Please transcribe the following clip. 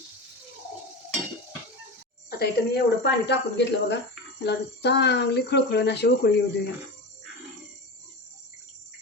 आता इथं मी एवढं पाणी टाकून घेतलं बघा. त्याला चांगली खळखळून अशी उकळी येऊ देऊया.